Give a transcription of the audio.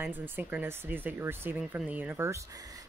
And synchronicities that you're receiving from the universe.